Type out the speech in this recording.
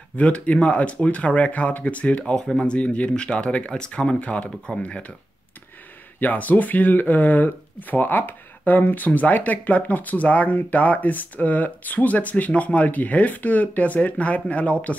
wird immer als Ultra-Rare-Karte gezählt, auch wenn man sie in jedem Starterdeck als Common-Karte bekommen hätte. Ja, so viel vorab. Zum Side-Deck bleibt noch zu sagen, da ist zusätzlich nochmal die Hälfte der Seltenheiten erlaubt. Das